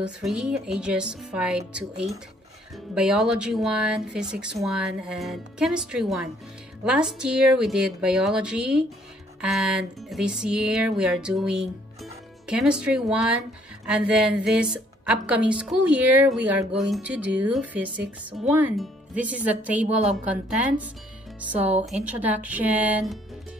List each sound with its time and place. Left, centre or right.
0.0 s speech: centre
22.0 s speech: centre